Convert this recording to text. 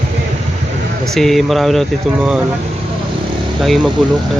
Kasi marami na dito mga ano, laging magulo. Kaya